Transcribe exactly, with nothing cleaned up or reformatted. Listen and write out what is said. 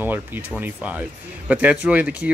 Miller P twenty-five. But that's really the key.